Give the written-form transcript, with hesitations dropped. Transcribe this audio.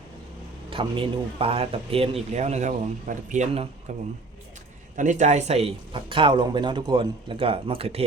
ทำเมนูปลาตะเพียนอีกแล้วนะครับผม ปลาตะเพียนเนาะครับผม ตอนนี้จายใส่ผักข้าวลงไปเนาะทุกคน แล้วก็มะเขือเทศ